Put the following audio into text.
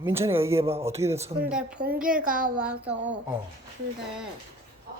민찬이가 얘기해봐. 어떻게 됐었는데? 근데 번개가 와서 어. 근데.